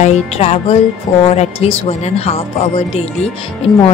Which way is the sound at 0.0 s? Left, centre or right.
Centre.